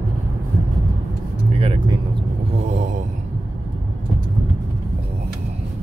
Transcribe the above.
We gotta clean those. Whoa. Oh.